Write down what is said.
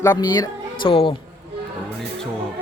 รอบนี้โชว์ วันนี้โชว์